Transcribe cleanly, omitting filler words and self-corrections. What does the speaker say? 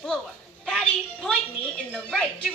Floor. Patty, point me in the right direction.